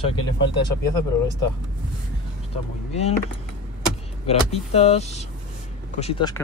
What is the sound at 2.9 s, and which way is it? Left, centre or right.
Speech, left.